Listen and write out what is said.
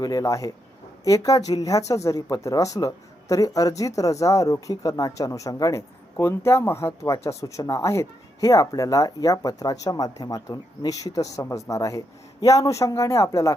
आहे. एका जिल्ह्याचं जरी पत्र असलं तरी अर्जित रजा रोखीकरणाच्या अनुषंगाने कोणत्या महत्त्वाच्या सूचना आहेत हे आपल्याला या पत्राच्या माध्यमातून निश्चितच समजणार आहे. या अनुषंगाने आपल्याला.